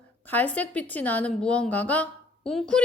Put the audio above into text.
갈색빛이 나는 무언가가 웅크리.